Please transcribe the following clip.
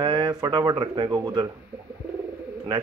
फटाफट रखते हैं कबूतर।